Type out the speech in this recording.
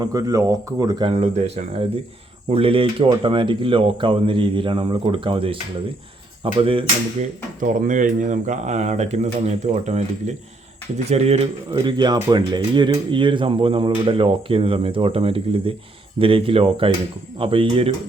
നമുക്കൊരു ലോക്ക് കൊടുക്കാനുള്ള ഉദ്ദേശമാണ്. അതായത് ഉള്ളിലേക്ക് ഓട്ടോമാറ്റിക്കലി ലോക്കാവുന്ന രീതിയിലാണ് നമ്മൾ കൊടുക്കാൻ ഉദ്ദേശിച്ചിട്ടുള്ളത്. അപ്പോൾ ഇത് നമുക്ക് തുറന്നു കഴിഞ്ഞ് നമുക്ക് അടയ്ക്കുന്ന സമയത്ത് ഓട്ടോമാറ്റിക്കലി ഇത് ചെറിയൊരു ഗ്യാപ്പ് കണ്ടില്ലേ, ഈ ഒരു സംഭവം നമ്മളിവിടെ ലോക്ക് ചെയ്യുന്ന സമയത്ത് ഓട്ടോമാറ്റിക്കലി ഇതിലേക്ക് ലോക്കായി നിൽക്കും. അപ്പോൾ ഈ ഒരു